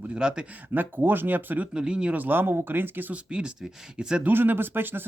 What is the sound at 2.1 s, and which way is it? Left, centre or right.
Speech, right.